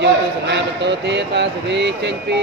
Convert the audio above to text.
យើងទស្សនាបន្តទៀតបាទ សេវីចេញពី